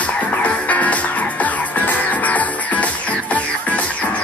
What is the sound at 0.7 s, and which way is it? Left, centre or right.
Music, left.